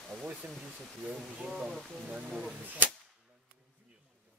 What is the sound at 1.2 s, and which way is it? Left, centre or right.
Speech, centre.